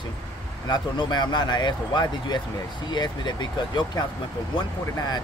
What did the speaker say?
And I told her, no, ma'am, I'm not. And I asked her, why did you ask me that? She asked me that because your counts went from 149